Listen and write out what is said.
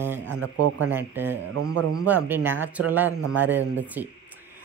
அந்த கோகோனட்டு ரொம்ப ரொம்ப அப்படியே நேச்சுரலாக இருந்த மாதிரி இருந்துச்சு.